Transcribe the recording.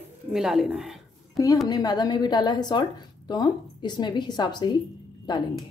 मिला लेना है। नहीं, हमने मैदा में भी डाला है सॉल्ट, तो हम इसमें भी हिसाब से ही डालेंगे।